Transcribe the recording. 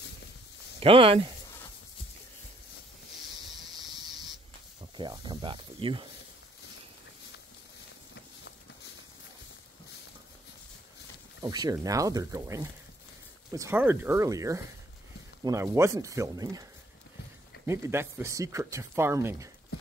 Come on. Okay, I'll come back for you. Oh, sure, now they're going. It was hard earlier when I wasn't filming. Maybe that's the secret to farming.